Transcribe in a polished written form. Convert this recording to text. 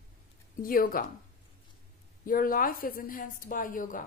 Yoga. Your life is enhanced by yoga.